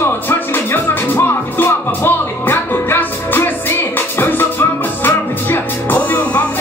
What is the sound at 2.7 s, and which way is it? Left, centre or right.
Music, left.